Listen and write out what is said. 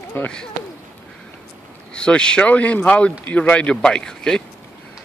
So show him how you ride your bike, okay?